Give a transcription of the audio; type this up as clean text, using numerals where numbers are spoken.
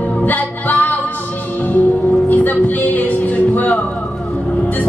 That Bauchi is a place to dwell.